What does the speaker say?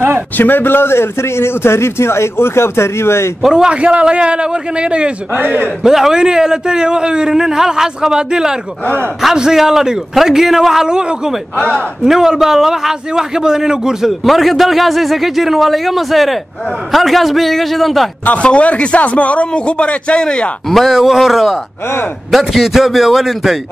Shimay bilowda Eritrea inay u tahriibtiin ay kaaba tahriibayay. War wax kalaa laga helaa, warka naga dhegayso. Madaxweynihii Eritrea wuxuu yidhi nin hal xaas qaba haddii la arko xabsiga ha la dhigo. Raggiina waxaa lagu xukumay nin walbaa laba xaas iyo wax ka badan inuu guursado. Marka dalkaasaysan ka jirin waa la iga masayree, halkaas bay iga shidan tahay. Afaweerkii saas ma Oromuu ku bareejaynayaa? Maya, wuxuu rabaa dadkii Itoobiya uga dhintay.